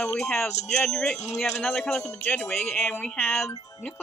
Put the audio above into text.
We have the Judge wig, we have another color for the Judge wig, and we have new